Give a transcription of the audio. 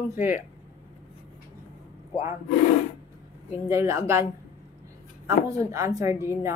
Si kuan Inday Lagan. Ako sudan sardina.